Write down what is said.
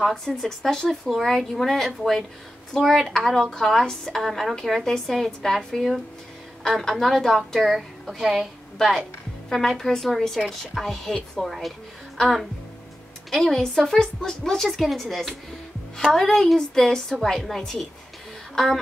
Toxins, especially fluoride. You want to avoid fluoride at all costs. I don't care what they say, it's bad for you. I'm not a doctor, okay, but from my personal research, I hate fluoride. Anyways, so first, let's just get into this. How did I use this to whiten my teeth?